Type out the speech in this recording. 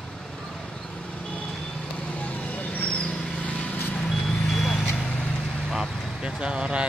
Maaf, biasa ora.